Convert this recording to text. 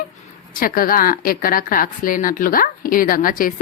చక్కగా ఎక్కడ క్రాక్స్ లేనట్లుగా ఈ విధంగా చేసి.